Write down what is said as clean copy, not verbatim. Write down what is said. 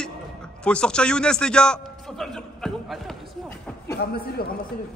Faut sortir Younes, les gars. Ramassez-le, ramassez-le.